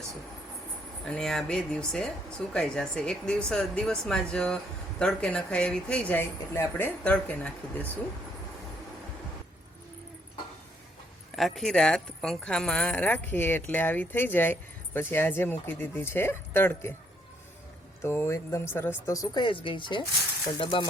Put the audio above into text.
અને આ 2 દિવસે સુકાઈ જશે. એક દિવસમાં જ તડકે નખાય એવી થઈ જાય એટલે આપણે તડકે નાખી દઈશું. આખી રાત પંખામાં રાખીએ એટલે આવી થઈ જાય. પછી આજે મૂકી દીધી છે તડકે, તો એકદમ સરસ તો સુકાઈ જ ગઈ છે, પણ ડબ્બામાં.